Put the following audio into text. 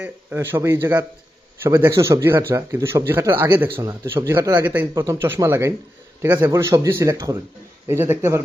সবাই এই জায়গা সবাই দেখছো সবজি খাটরা, কিন্তু সবজি খাটার আগে দেখছো না। তো সবজি খাটার আগে তাই প্রথম চশমা লাগাইন, ঠিক আছে, এরপরে সবজি সিলেক্ট করেন। এই যে দেখতে পারবেন।